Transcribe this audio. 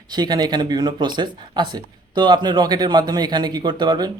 সেখানে এখানে বিভিন্ন প্রসেস আছে। তো আপনি রকেটের মাধ্যমে এখানে কি করতে পারবেন?